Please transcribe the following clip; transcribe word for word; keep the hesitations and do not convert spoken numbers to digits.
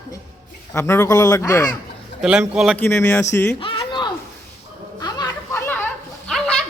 আপনারও কলা লাগবে? তাহলে আমি কলা কিনে নিয়ে আসি। আনো, আমার কলা আলাদা।